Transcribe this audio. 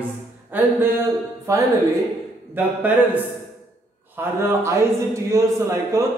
And finally the parents, her eyes tears like.